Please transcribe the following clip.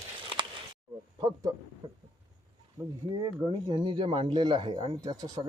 फक्त म्हणजे हे गणित ह्यांनी जे मांडलेलं आहे आणि त्याचं सगळं.